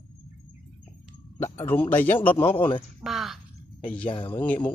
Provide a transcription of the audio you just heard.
ដាក់រុំដីអញ្ចឹងដុតហ្មងបងប្អូនណា បាទ អាយ៉ាមើលងាកមុខ។